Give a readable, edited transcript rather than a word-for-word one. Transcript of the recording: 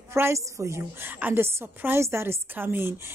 Surprise for you, and the surprise that is coming.